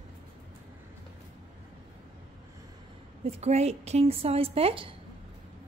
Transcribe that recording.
With great king size bed.